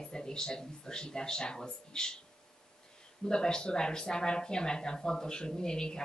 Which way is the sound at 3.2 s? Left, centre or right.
Centre.